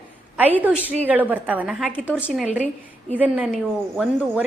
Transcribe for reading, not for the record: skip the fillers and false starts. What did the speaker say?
5 ಶ್ರೀಗಳು ಬರ್ತಾವ. ನಾ ಹಾಕಿ ತೋರ್ಸಿನಲ್ರಿ. ಇದನ್ನು ನೀವು ಒಂದು ವರ್ಷ.